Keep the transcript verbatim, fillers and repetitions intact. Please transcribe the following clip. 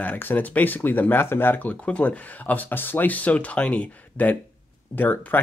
And it's basically the mathematical equivalent of a slice so tiny that there